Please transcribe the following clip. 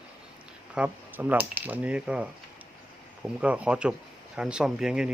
ครับสำหรับวันนี้ก็ ผมก็ขอจบการซ่อมเพียงแค่นี้